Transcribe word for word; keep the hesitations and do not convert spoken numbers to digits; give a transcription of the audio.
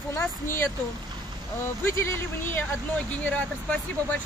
У нас нету. Выделили мне одной генератор. Спасибо большое.